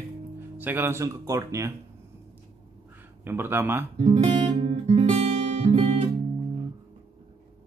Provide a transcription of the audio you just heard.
Saya akan langsung ke chordnya. Yang pertama.